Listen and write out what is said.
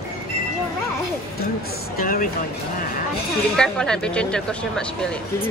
You're red. Don't stir it like that. Be careful and be gentle because you might spill it.